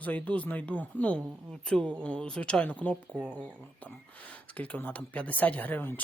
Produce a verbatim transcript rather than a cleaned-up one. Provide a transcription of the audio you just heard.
Зайду, знайду. Ну, цю о, звичайну кнопку, там, скільки вона там, п'ятдесят гривень.